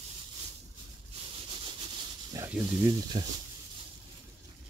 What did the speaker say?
Evo ljudi, vidite.